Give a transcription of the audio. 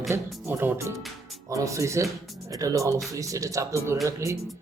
মোটামুটি on of সুইচের, এটা হলো on off switch, এটা চাপ দিয়ে ধরে রাখলেই।